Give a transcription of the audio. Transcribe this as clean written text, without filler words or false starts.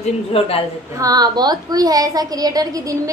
दिन लोग डाल देते हैं। हाँ, बहुत कोई है ऐसा क्रिएटर की दिन में।